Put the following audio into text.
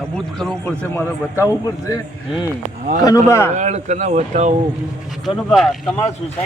સાબુત કરવું પડશે, મારે બતાવવું પડશે. કનુભા. તને બતાવું. કનુભા, તમારા સોસાયટી.